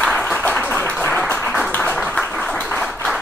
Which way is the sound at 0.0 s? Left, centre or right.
Centre.